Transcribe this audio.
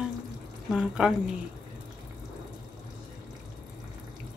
Mga karne.